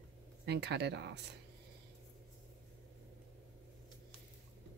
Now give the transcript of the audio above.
and cut it off.